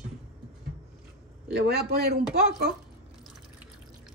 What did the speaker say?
Le voy a poner un poco.